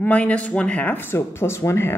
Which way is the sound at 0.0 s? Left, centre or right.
Left.